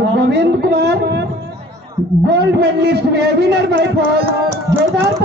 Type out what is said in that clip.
Govind Kumar gold medallist में winner by fall, जोरदार।